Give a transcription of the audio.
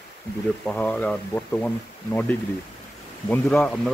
দূরে পাহাড়, আর বর্তমান 9 ডিগ্রি। বন্ধুরা, আপনারা।